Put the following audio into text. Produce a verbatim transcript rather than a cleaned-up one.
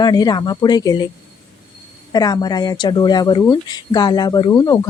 आणि रामापुढे गेले. रामरायाच्या डोळ्यावरून, गालावरून ओघ.